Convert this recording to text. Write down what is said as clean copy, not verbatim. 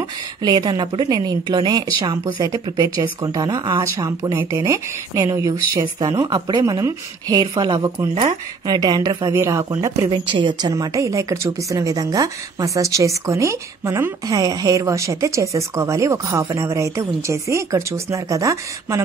లేదన్నప్పుడు నేను ఇంట్లోనే షాంపూస్ అయితే ప్రిపేర్ చేసుకుంటాను. ఆ షాంపూని అయితేనే నేను యూస్ చేస్తాను. అప్పుడే మనం హెయిర్ ఫాల్ అవ్వకుండా, డాండ్రఫ్ అవి రాకుండా ప్రివెంట్ చేయొచ్చు అనమాట. ఇలా ఇక్కడ చూపిస్తున్న విధంగా మసాజ్ చేసుకొని మనం హెయిర్ వాష్ అయితే చేసేసుకోవాలి. ఒక half an hour అయితే ఉంచేసి ఇక్కడ చూస్తున్నారు కదా, మనం.